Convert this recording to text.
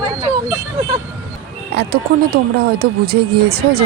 এতক্ষণে তোমরা হয়তো বুঝে গিয়েছো যে।